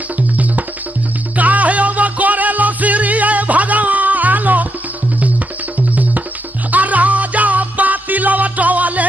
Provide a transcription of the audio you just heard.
काहे अब करेल श्री भगवान, आ राजा पाती लवटवले।